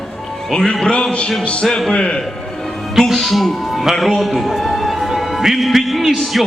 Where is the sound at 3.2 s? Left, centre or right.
Centre.